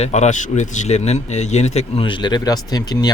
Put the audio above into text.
Araç üreticilerinin yeni teknolojilere biraz temkinli.